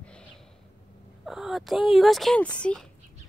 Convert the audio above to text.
Oh, dang, you guys can't see.